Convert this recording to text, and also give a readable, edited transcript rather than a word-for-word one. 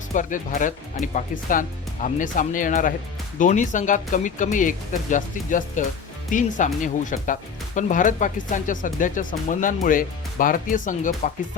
स्पर्धेत भारत आणि पाकिस्तान आमने सामने येणार आहेत. दोन्ही संघात कमीत कमी एक तर जास्तीत जास्त तीन सामने होऊ शकतात. पण भारत पाकिस्तानच्या सध्याच्या संबंधांमुळे भारतीय संघ पाकिस्तान.